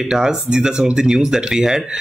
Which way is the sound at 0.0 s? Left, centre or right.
Centre.